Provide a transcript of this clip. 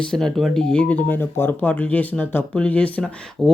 చేసినటువంటి ఏ విధమైన పొరపాట్లు చేసినా, తప్పులు చేసినా.